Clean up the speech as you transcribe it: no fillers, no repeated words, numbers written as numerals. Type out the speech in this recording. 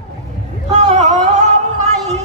Hôm nay.